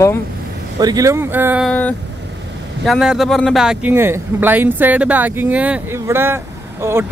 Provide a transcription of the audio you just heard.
അപ്പം ഒരിക്കലും ഞാൻ നേരത്തെ പറഞ്ഞ backing, blind side backing ഇവിടെ ഒട്ടും.